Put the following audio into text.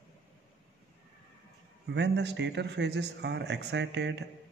When the stator phases are excited,